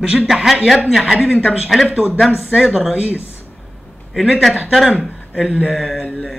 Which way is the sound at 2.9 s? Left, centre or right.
Right.